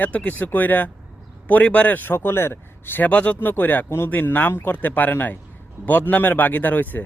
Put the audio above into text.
এত কিছু কইরা পরিবারের সকলের সেবা যত্ন কইরা কোনোদিন নাম করতে পারে নাই, বদনামের ভাগীদার হইছে।